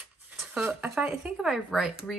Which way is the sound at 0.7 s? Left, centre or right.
Centre.